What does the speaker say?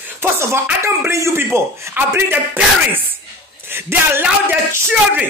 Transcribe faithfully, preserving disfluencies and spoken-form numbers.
First of all, I don't blame you people. I blame the parents. They allow their children.